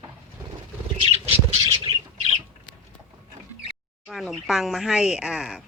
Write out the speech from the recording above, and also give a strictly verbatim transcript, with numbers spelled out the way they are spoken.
ก็ขนมปังมาให้อ่า